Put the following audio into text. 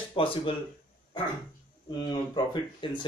Possible profit in.